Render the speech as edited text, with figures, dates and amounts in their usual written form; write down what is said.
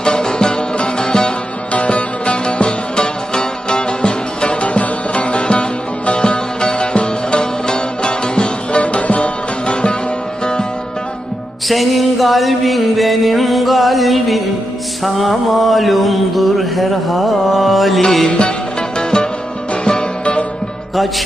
Senin kalbin benim kalbim, sana malumdur her halim. Kaç.